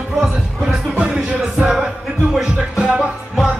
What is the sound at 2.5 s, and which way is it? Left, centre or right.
Music, centre.